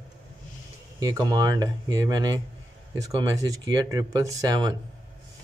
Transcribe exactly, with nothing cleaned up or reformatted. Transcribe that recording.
ये कमांड है, ये मैंने इसको मैसेज किया ट्रिपल सेवन।